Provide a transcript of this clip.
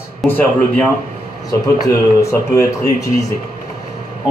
Conserve-le bien, ça peut être réutilisé.